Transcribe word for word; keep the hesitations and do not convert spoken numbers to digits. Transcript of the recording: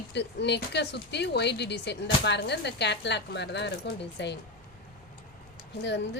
நெக்கை சுற்றி white design. இந்த பாருங்கள், இந்த கேட்லாக் மாதிரி தான் இருக்கும் டிசைன். இது வந்து.